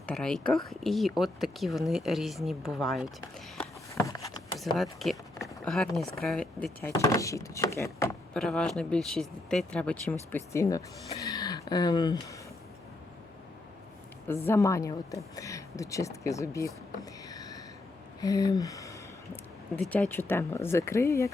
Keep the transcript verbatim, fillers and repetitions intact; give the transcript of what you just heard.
Батарейках, і от такі вони різні бувають. Взяла такі гарні яскраві дитячі щіточки. Переважно більшість дітей треба чимось постійно ем, заманювати до чистки зубів. Ем, дитячу тему закрию, як.